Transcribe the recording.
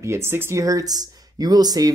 Be at 60 hertz, you will save